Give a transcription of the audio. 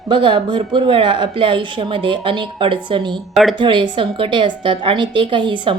बघा, भरपूर वेळा आपल्या आयुष्यामध्ये अनेक अडचणी, अडथळे, संकटे असतात आणि ते काही.